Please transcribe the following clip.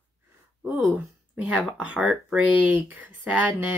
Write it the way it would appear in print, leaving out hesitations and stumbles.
Ooh, we have a heartbreak, sadness.